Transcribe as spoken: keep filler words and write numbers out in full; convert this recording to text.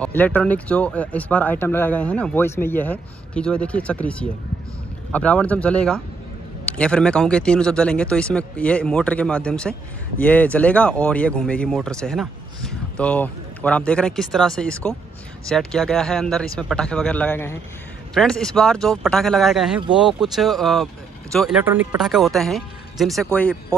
Electronic जो इस बार item लगाए गए हैं ना, वो इसमें यह है कि जो देखिए चक्री सी है। अब रावण जब जलेगा या फिर मैं कहूँ कि तीनों जब जलेंगे तो इसमें ये मोटर के माध्यम से ये जलेगा और ये घूमेगी मोटर से, है ना। तो और आप देख रहे हैं किस तरह से इसको सेट किया गया है, अंदर इसमें पटाखे वगैरह लगाए गए हैं। फ्रेंड्स इस बार जो पटाखे लगाए गए हैं वो कुछ जो इलेक्ट्रॉनिक पटाखे होते हैं जिनसे कोई।